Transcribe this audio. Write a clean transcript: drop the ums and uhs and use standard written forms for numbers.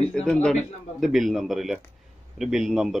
ഇതെന്താണ്? ഇത് bill number അല്ലേ? ഒരു ബിൽ നമ്പർ.